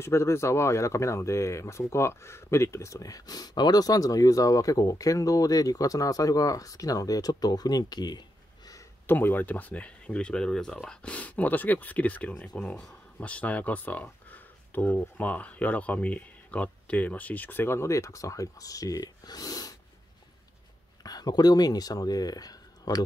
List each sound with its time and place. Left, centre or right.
0.0 s speech: left
9.0 s speech: left
21.0 s speech: left